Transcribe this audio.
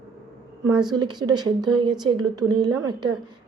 মাছগুলো কিছুটা সেদ্ধ হয়ে গেছে, এগুলো তুলে নিলাম একটা।